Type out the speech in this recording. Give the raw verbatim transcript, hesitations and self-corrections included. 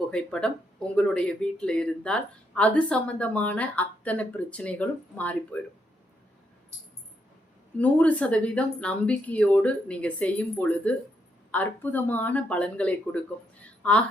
புகைப்படம் உங்களுடைய வீட்டில் இருந்தால் அது சம்பந்தமான அத்தனை பிரச்சனைகளும் மாறி போயிடும். நூறு சதவீதம் நம்பிக்கையோடு நீங்க செய்யும் பொழுது அற்புதமான பலன்களை கொடுக்கும். ஆக.